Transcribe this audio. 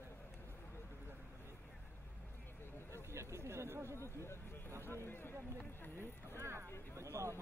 Parce que je viens de changer d'équipe. J'ai une super nouvelle.